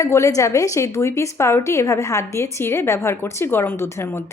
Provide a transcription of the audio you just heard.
গলে যাবে সেই 2 পিস পাউরুটি এভাবে হাত দিয়ে চিড়ে ব্যবহার করছি গরম দুধের মধ্যে।